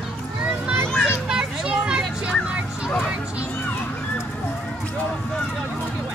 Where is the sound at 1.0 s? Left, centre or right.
Centre.